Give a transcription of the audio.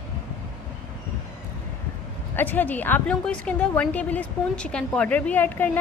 अच्छा जी, आप लोगों को इसके अंदर 1 table spoon chicken powder भी ऐड करना।